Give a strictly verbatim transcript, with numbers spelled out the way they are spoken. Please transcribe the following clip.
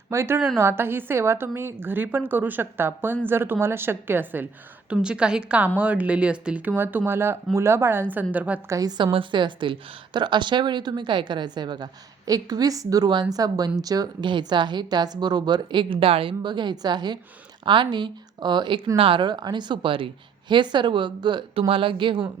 मैत्रिणींनो, आता ही सेवा तुम्ही घरी पण करू शकता, पण जर तुम्हाला शक्य असेल, तुमची काही कामं अडलेली असतील किंवा तुम्हाला मुलाबाळांसंदर्भात काही समस्या असतील, तर अशा वेळी तुम्ही काय करायचं आहे बघा, एकवीस दुर्वांचा बंच घ्यायचा आहे, त्याचबरोबर एक डाळिंब घ्यायचा आहे आणि एक नारळ आणि सुपारी, हे सर्व ग तुम्हाला घेऊन.